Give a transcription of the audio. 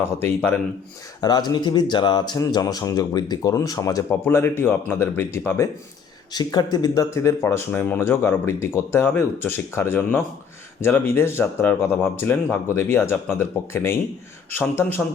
হতেই পারেন। রাজনীতিবিদ যারা আছেন, জনসংযোগ বৃদ্ধি করুন, সমাজে পপুলারিটিও আপনাদের বৃদ্ধি পাবে। শিক্ষার্থী বিদ্যার্থীদের পড়াশোনায় মনোযোগ আরও বৃদ্ধি করতে হবে উচ্চশিক্ষার জন্য। যারা বিদেশ যাত্রার কথা ভাবছিলেন, ভাগ্যদেবী আজ আপনাদের পক্ষে নেই। সন্তান।